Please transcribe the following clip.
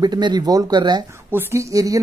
में रिवॉल्व कर रहा है, उसकी एरियल।